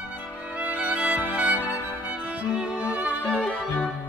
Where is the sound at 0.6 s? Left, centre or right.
Right.